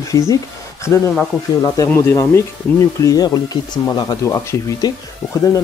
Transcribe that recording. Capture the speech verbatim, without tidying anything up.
Physique خدمنا معكم فيه la thermodynamique nucléaire واللي كيتسمى la radioactivité، وخدمنا.